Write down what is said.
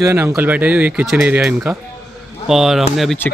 जो है ना अंकल बैठे हैं, ये किचन एरिया है इनका। और हमने अभी चिकन।